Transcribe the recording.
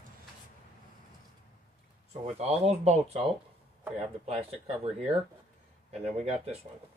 So with all those bolts out, we have the plastic cover here, and then we got this one.